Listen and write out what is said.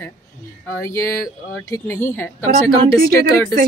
ये ठीक नहीं है। कम से कम डिस्ट्रिक्ट।